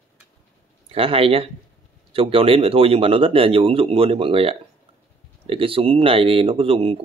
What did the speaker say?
Khá hay nhé. Trông kéo nến vậy thôi nhưng mà nó rất là nhiều ứng dụng luôn đấy mọi người ạ. Để cái súng này thì nó có dùng.